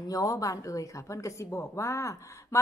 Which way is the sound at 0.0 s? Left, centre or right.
Left.